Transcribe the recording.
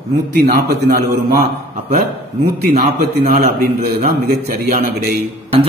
144 வருமா? அப்ப 144 அப்படின்றது தான் மிகச் சரியான விடை.